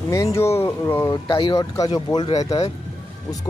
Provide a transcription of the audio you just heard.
Main जो tie rod का जो बोल्ट रहता है उसको।